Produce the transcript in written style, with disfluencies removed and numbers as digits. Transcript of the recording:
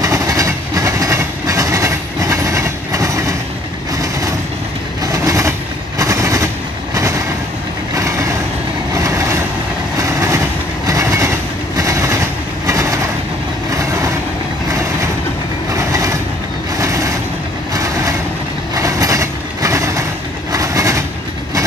(no speech)